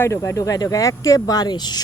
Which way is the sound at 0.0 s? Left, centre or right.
Left.